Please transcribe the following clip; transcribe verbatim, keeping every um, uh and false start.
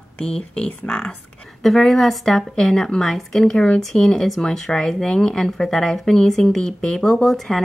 The face mask. The very last step in my skincare routine is moisturizing, and for that I've been using the Babel Botanical.